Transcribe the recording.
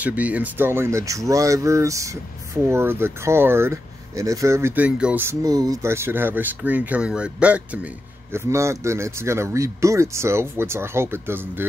Should be installing the drivers for the card, and if everything goes smooth, I should have a screen coming right back to me. If not, then it's gonna reboot itself, which I hope it doesn't do.